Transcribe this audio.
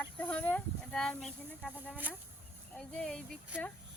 কাটতে হবে, এটা আর মেশিনে কাটা যাবে না। এই যে এই দিকটা।